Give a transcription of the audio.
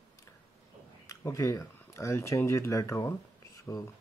Okay, I'll change it later on. So.